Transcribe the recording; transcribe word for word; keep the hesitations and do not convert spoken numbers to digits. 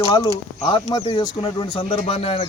వాళ్ళు ఆత్మహత్య చేసుకున్నటువంటి సందర్భాన్ని ఆయన.